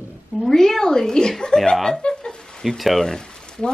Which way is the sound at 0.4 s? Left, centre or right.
Centre.